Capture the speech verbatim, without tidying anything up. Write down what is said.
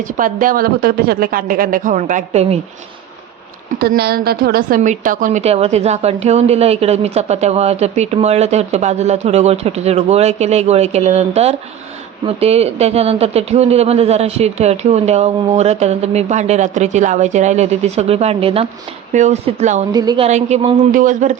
त्याची पात द्या मला, फक्त त्याच्यातले कांदे कांदे खाऊन टाकते मी. तर त्यानंतर थोडंसं मीठ टाकून मी त्यावरती झाकण ठेवून दिलं. इकडे मी चपात्या पीठ मळलं, त्याच्या बाजूला थोडे गोळ छोटे छोटे गोळे केले. गोळे केल्यानंतर मग ते त्याच्यानंतर ते ठेवून दिले. म्हणजे जराशी ठेवून द्यावं मोरं. त्यानंतर मी भांडे रात्रीचे लावायचे राहिले होते, ते सगळी भांडे ना व्यवस्थित लावून दिली, कारण की मग दिवसभर.